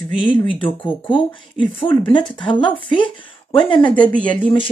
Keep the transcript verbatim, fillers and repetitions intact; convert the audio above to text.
Huile, huile de coco, il faut البنات تهلاو فيه. وأنا ماذا بيا اللي ماشي.